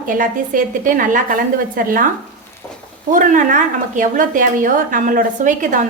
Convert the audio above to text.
எல்லாத்தையும் சேர்த்துட்டு நல்லா கலந்து வச்சிடலாம். பூரணம்னா நமக்கு எவ்வளோ தேவையோ நம்மளோட சுவைக்கு தகுந்த